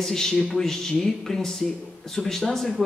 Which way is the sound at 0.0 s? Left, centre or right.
Centre.